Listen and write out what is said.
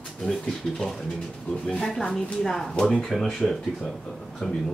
Any ticks before? I mean, go, Have lah, maybe lah. Boarding cannot sure have ticks, can't be no.